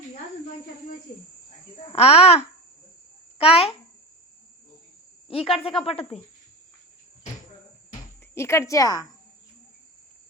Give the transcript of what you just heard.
अजून 2-4 दिवस आहे. आ काय इकडच्या कपाटात आहे, इकडच्या.